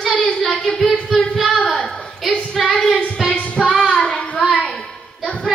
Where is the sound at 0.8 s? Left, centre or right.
Left.